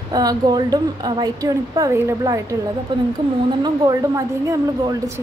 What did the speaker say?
ഗോൾഡും വൈറ്റുമാണ് ഇപ്പോൾ അവൈലബിൾ ആയിട്ടുള്ളത്. അപ്പോൾ നിങ്ങൾക്ക് മൂന്നെണ്ണം ഗോൾഡ് മതിയെങ്കിൽ നമ്മൾ ഗോൾഡ്.